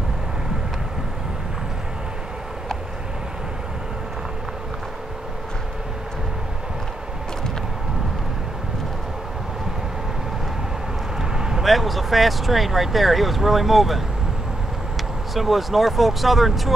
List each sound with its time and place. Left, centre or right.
11.1 s vehicle: centre
11.6 s speech: centre
15.3 s speech: centre